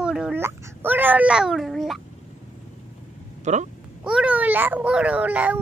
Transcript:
உருள உருள உருள. அப்புறம் உருள உருள.